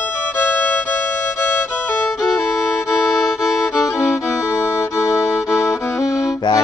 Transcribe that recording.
The